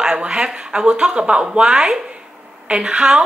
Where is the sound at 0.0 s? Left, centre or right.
Centre.